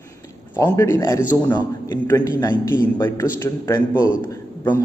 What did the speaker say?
Founded in Arizona in 2019 by Tristan Tremberth,